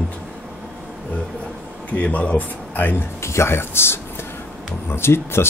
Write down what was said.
Und gehe mal auf 1 Gigahertz. Und man sieht, das